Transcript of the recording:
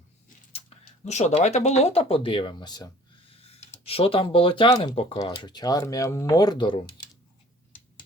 Ну що, давайте болота подивимося. Що там болотяним покажуть? Армія Мордору.